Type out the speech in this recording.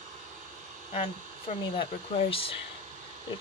And for me that requires